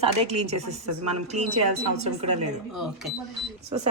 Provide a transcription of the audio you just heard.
అదే క్లీన్ చేసేస్తుంది, మనం క్లీన్ చేయాల్సిన అవసరం కూడా లేదు. ఓకే. సో.